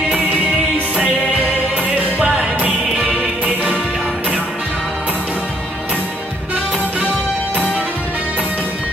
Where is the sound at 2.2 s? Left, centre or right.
Right.